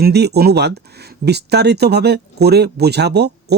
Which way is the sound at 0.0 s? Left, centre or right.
Right.